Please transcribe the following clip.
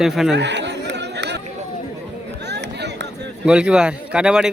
Semifinal goalkeeper Katabari.